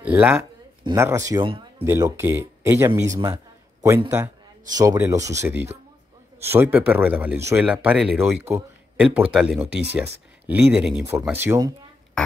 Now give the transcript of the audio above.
La narración de lo que ella misma cuenta sobre lo sucedido. Soy Pepe Rueda Valenzuela para El Heroico, el portal de noticias, líder en información.